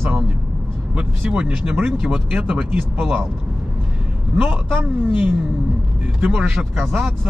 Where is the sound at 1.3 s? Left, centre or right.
Centre.